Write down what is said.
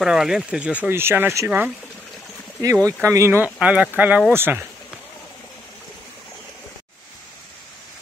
Para valientes, yo soy Shana Chibán y voy camino a la calaboza.